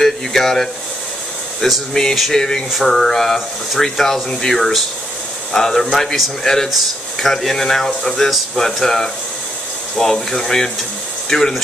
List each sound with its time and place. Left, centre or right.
0.0 s speech: centre